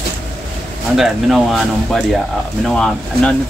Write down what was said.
And guys, I don't want nobody, I don't want, not